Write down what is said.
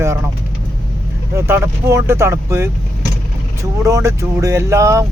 കയറണം. തണുപ്പ് കൊണ്ട് തണുപ്പ്, ചൂടുകൊണ്ട് ചൂട്, എല്ലാം.